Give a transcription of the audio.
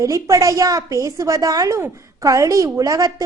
வெளிப்படையா பேசுவதாலும் களி உலகத்து.